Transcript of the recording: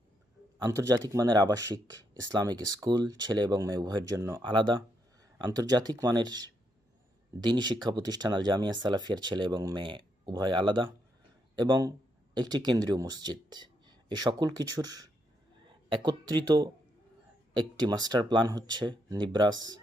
আন্তর্জাতিক মানের আবাসিক ইসলামিক স্কুল, ছেলে এবং মেয়ে উভয়ের জন্য আলাদা। আন্তর্জাতিক মানের দ্বীনি শিক্ষা প্রতিষ্ঠান আল জামিয়া সালাফিয়ার ছেলে এবং মেয়ে উভয় আলাদা এবং একটি কেন্দ্রীয় মসজিদ। এ সকল কিছুর একত্রিত একটি মাস্টার প্ল্যান হচ্ছে নিব্রাস।